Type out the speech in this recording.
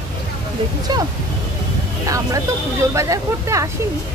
দেখেছো, আমরা তো পুজোর বাজার করতে আসিনি।